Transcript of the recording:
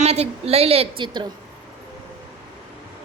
આમાંથી લઈ લે એક ચિત્ર.